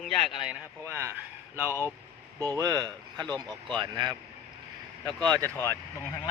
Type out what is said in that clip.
ยากอะไรนะครับ เพราะว่าเราเอา blower พัดลมออกก่อนนะครับ แล้วก็จะถอดตรงข้าง